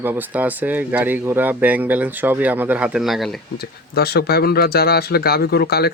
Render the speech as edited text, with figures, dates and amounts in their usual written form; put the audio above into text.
ব্যবস্থা আছে, গাড়ি ঘোড়া, ব্যাংক ব্যালেন্স সবই আমাদের হাতের নাগালে। দর্শক ভাই বোনরা যারা আসলে গাভী গরু কালেকশন।